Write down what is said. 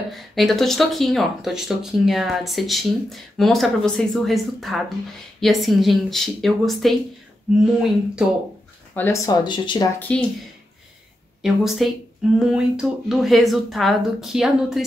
Ainda tô de toquinho, ó. Tô de toquinha de cetim. Vou mostrar pra vocês o resultado. E assim, gente, eu gostei muito. Olha só, deixa eu tirar aqui. Eu gostei muito do resultado que a